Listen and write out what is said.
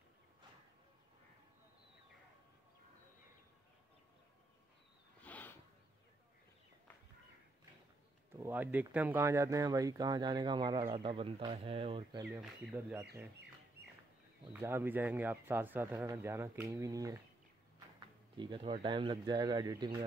तो आज देखते हैं हम कहाँ जाते हैं भाई, कहाँ जाने का हमारा इरादा बनता है और पहले हम किधर जाते हैं। और जहाँ भी जाएंगे आप साथ साथ रहना, जाना कहीं भी नहीं है, ठीक है। थोड़ा टाइम लग जाएगा एडिटिंग।